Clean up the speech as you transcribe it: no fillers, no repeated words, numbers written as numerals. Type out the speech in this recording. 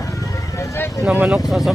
Na manok sa.